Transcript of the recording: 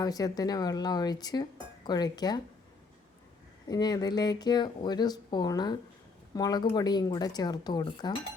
ആവശ്യത്തിന് വെള്ളം ഒഴിച്ച് കുഴയ്ക്കുക. ഇനി ഇതിലേക്ക് 1 സ്പൂണ് മുളക് പൊടിയും കൂടെ ചേർത്ത് കൊടുക്കാം.